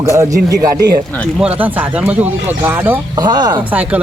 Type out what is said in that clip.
જિંદગી કાઢી હે. મોર હતા ને સાધનમાં શું હતું? ગાડો, સાયકલ.